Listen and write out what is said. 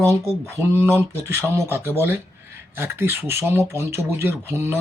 অঙ্ক, ঘূর্ণন প্রতিসাম্য কাকে বলে? একটি সুষম পঞ্চভুজের ঘূর্ণন।